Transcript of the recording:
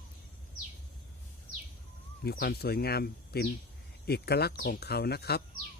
มีความสวยงามเป็นเอกลักษณ์ของเขานะครับ